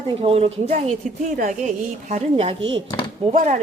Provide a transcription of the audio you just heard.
같은 경우는 굉장히 디테일하게 이 바른 약이 모발 아래.